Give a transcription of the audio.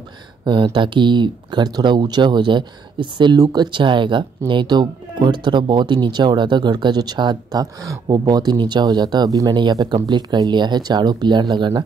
ताकि घर थोड़ा ऊंचा हो जाए, इससे लुक अच्छा आएगा। नहीं तो घर थोड़ा बहुत ही नीचा हो रहा था, घर का जो छत था वो बहुत ही नीचा हो जाता। अभी मैंने यहाँ पे कंप्लीट कर लिया है चारों पिलर लगाना।